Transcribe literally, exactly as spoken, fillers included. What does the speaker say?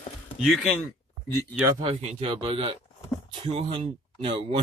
You can, y- y'all probably can't tell, but I got two hundred, no, one.